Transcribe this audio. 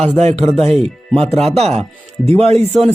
त्रासदायक ठरत आहे. मात्र आता दिवाळी सण.